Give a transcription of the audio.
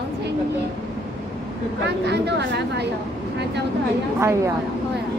青衣，間間都係禮拜日，下晝都係休息，開啊。